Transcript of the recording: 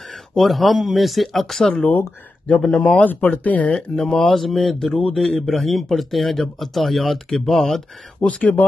और हम में से अक्सर लोग जब नमाज पढ़ते हैं, नमाज में दरूद इब्राहिम पढ़ते हैं जब अत्तहियात के बाद, उसके बाद।